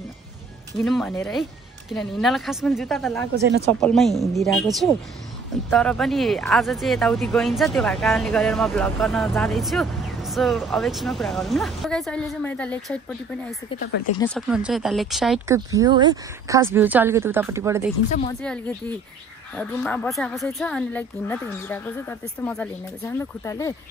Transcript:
हिँडौँ भनेर है, किनभने हिँड्नलाई खासमा जुत्ता त लगाएको छैन, चप्पलमै हिँडिरहेको छु। तर पनि आज चाहिँ यताउति गइन्छ, त्यो भएको कारणले गरेर म भ्लग गर्न जाँदैछु। सो अब एकछिनमा कुरा गरौँ ल। गाइस, अहिले चाहिँ म यता लेक साइडपट्टि पनि आइसकेँ। तपाईँहरूले देख्न सक्नुहुन्छ यता लेक साइडको भ्यू है। खास भ्यू चाहिँ अलिकति उतापट्टिबाट देखिन्छ। म चाहिँ अलिकति रुममा बसा बसै छ, अनि लाइक हिँड्न त हिँडिरहेको छु, तर त्यस्तो मजाले हिँडेको छैन नि त खुट्टाले।